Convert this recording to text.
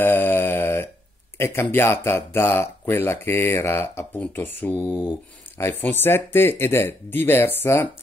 È cambiata da quella che era appunto su iPhone 7 ed è diversa.